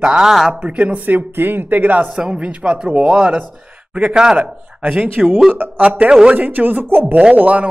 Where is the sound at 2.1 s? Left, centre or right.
Right.